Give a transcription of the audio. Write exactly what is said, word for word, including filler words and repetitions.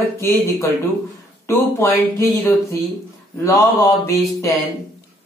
K is equal to two point three zero three log of base ten.